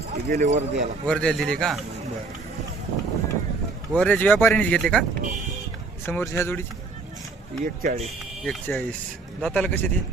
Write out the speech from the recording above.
ते गेले वर्ध्याला. वर्ध्याला दिले का? बरं. वर्ध्याचे व्यापाऱ्यांनीच घेतले का? समोरच्या ह्या जोडीची? 140. 140. दाताला कसे ते?